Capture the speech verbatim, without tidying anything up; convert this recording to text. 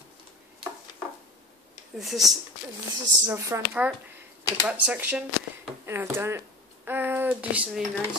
This is this is the front part, the butt section, and I've done it uh, decently nice.